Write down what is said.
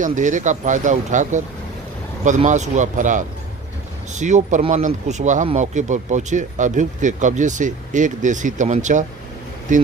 अंधेरे का फायदा उठाकर बदमाश हुआ फरार। सीओ परमानंद कुशवाहा मौके पर पहुंचे। अभियुक्त के कब्जे से एक देसी तमंचा, 3।